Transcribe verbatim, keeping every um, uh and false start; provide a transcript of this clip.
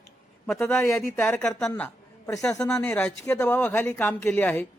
मतदार यादी तयार करताना प्रशासनाने राजकीय दबावाखाली काम केले आहे.